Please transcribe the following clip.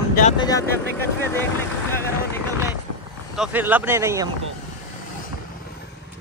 जाते जाते अपने कछुए देख लें, क्योंकि अगर वो निकल गए तो फिर लभने नहीं हमको।